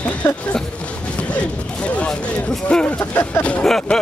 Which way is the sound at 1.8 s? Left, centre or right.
Centre.